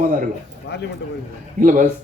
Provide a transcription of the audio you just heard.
தான் இருக்கும். இல்லை பஸ்.